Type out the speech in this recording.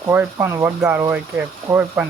કોઈ પણ વળગાડ હોય કે કોઈ પણ.